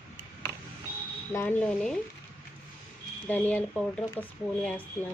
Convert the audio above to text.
దానిలోనే ధనియాల పౌడర్ ఒక స్పూన్ వేస్తున్నాను.